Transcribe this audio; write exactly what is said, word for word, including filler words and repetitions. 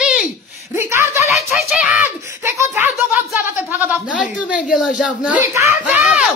Ricardo Lečičian! Te kontrando vam zarate pagava. Nai tu mengela javna. Ricardo!